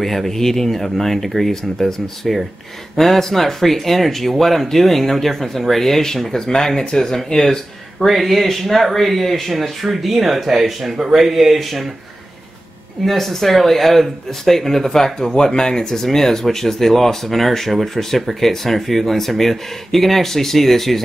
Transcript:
We have a heating of 9 degrees in the bismuth sphere. Now that's not free energy. What I'm doing, no different than radiation, because magnetism is radiation, not radiation, the true denotation, but radiation necessarily out of the statement of the fact of what magnetism is, which is the loss of inertia, which reciprocates centrifugal and centripetal. You can actually see this using